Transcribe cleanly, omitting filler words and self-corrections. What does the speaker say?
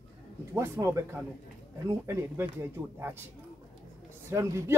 Nti w'asɛm a wobɛka no, ɛno ɛna yɛde bɛgye agye wo daakye. Srɛ no biribi.